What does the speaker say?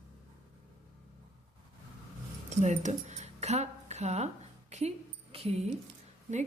ಅದಾಯಿತು. ಖ ಖ, ಖಿ ಖಿ.